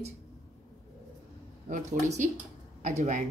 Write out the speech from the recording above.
और थोड़ी सी अजवाइन।